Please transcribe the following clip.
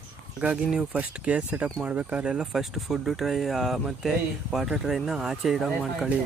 ಹಾಗಾಗಿ ನೀವು first cage setup ಮಾಡಬೇಕಾದ್ರೆಲ್ಲ first food try ಮತ್ತು ವಾಟರ್ ಟ್ರೈನ ಆಚೆ ಇಡೋಂಗೆ ಮಾಡ್ಕೊಳ್ಳಿ.